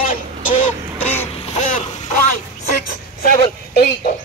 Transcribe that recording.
1, 2, 3, 4, 5, 6, 7, 8.